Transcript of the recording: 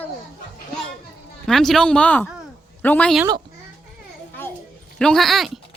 น้ำสิลงบ่ ลงมาเฮ็ดหยังลูก ลงหาอ้าย